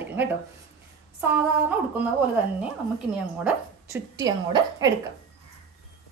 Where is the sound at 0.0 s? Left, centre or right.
Centre.